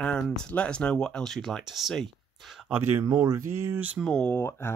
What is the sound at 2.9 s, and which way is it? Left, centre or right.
Speech, right.